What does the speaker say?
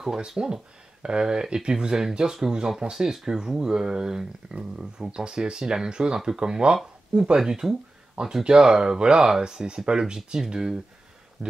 Correspondre. Et puis vous allez me dire ce que vous en pensez. Est-ce que vous, vous pensez aussi la même chose, un peu comme moi, ou pas du tout? En tout cas, voilà, c'est pas l'objectif de